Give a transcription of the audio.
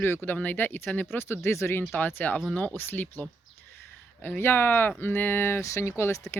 Куди вона йде, і це не просто дезорієнтація, а воно осліпло. Я не ще ніколи з таким.